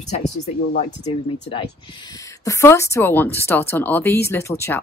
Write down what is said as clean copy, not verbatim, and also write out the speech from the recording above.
Textures that you'll like to do with me today. The first two I want to start on are these little chaps.